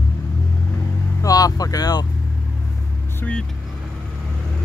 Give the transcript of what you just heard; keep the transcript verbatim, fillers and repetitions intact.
Oh, fucking hell. Sweet.